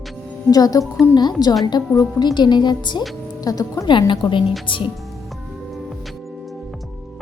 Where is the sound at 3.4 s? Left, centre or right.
Left.